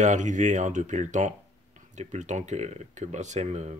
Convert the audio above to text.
Arrivé, hein, depuis le temps que Bassem.